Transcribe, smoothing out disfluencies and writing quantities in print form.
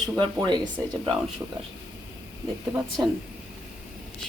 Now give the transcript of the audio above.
Sugar পড়ে গেছে, এই যে ব্রাউন সুগার দেখতে পাচ্ছেন।